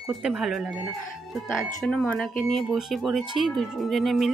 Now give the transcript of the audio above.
করতে ভালো লাগে না। তো তার জন্য মনাকে নিয়ে বসে পড়েছি দুজনে মিলে।